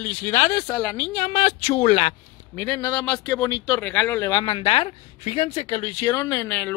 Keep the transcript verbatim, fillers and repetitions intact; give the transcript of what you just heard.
Felicidades a la niña más chula. Miren nada más qué bonito regalo le va a mandar. Fíjense que lo hicieron en el